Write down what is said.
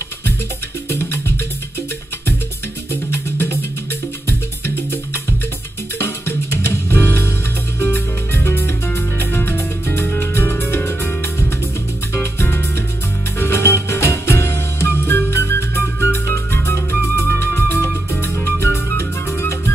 (no speech)